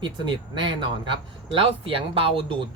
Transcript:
ปิดสนิทแน่นอนครับ แล้วเสียงเบาดูด